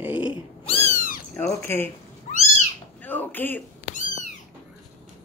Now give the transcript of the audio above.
Hey. Okay. Okay.